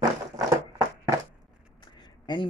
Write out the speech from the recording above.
Any